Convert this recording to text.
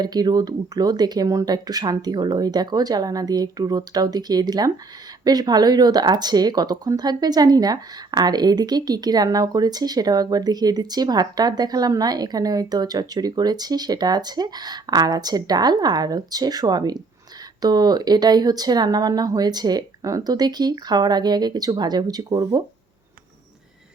আর কি রোদ উঠলো, দেখে মনটা একটু শান্তি হলো। এই দেখো জানালা দিয়ে একটু রোদটাও দেখিয়ে দিলাম। বেশ ভালোই রোদ আছে, কতক্ষণ থাকবে জানি না। আর এইদিকে কি কি রান্নাও করেছি সেটাও একবার দেখিয়ে দিচ্ছি। ভাতটা আর দেখালাম না, এখানে হয়তো চচ্চড়ি করেছি সেটা আছে, আর আছে ডাল, আর হচ্ছে সোয়াবিন। তো এটাই হচ্ছে রান্নাবান্না হয়েছে। তো দেখি খাওয়ার আগে আগে কিছু ভাজাভুজি করব।